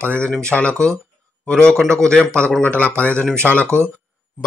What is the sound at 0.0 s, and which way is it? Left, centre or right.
A man's voice, left.